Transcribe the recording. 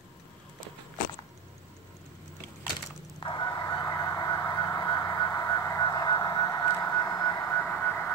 (no speech)